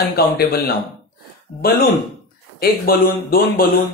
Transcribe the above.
Uncountable noun. Balloon, एक balloon, दोन balloon.